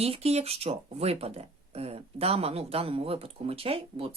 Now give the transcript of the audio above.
Тільки якщо випаде дама, ну, в даному випадку мечей, бо